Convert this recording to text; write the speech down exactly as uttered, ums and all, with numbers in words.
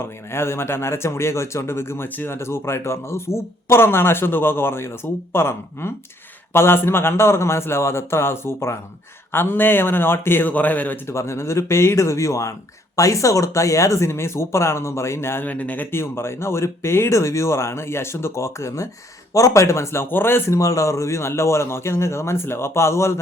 പറഞ്ഞിരിക്കുന്നത്. ഏത് മറ്റേ നരച്ച മുടിയൊക്കെ വെച്ചുകൊണ്ട് വിഗും വെച്ച് മറ്റേ സൂപ്പറായിട്ട് പറഞ്ഞത് സൂപ്പർ എന്നാണ് അശ്വന്ത് കോക്ക് പറഞ്ഞിരിക്കുന്നത്, സൂപ്പറെന്ന്. അപ്പോൾ അത് ആ സിനിമ കണ്ടവർക്ക് മനസ്സിലാവും അത് എത്ര സൂപ്പറാണെന്ന്. അന്നേ അവനെ നോട്ട് ചെയ്ത് കുറേ പേര് വെച്ചിട്ട് പറഞ്ഞിരുന്നത് ഇതൊരു പെയ്ഡ് റിവ്യൂ ആണ്. പൈസ കൊടുത്താൽ ഏത് സിനിമയും സൂപ്പറാണെന്നും പറയും, ഞാൻ വേണ്ടി നെഗറ്റീവും പറയുന്ന ഒരു പെയ്ഡ് റിവ്യൂവറാണ് ഈ അശ്വന്ത് കോക്ക് എന്ന് ഉറപ്പായിട്ട് മനസ്സിലാവും. കുറേ സിനിമകളുടെ റിവ്യൂ നല്ലപോലെ നോക്കിയാൽ നിങ്ങൾക്കത് മനസ്സിലാവും. അപ്പോൾ അതുപോലെ.